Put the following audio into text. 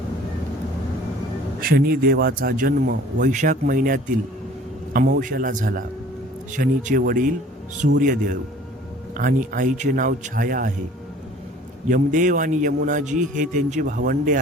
शनिदेवाचा जन्म वैशाख महिन्यातील अमावस्येला झाला. शनीचे वडील सूर्यदेव आणि आईचे नाव छाया आहे. यमदेव आणि यमुनाजी हे त्यांचे भावंडे.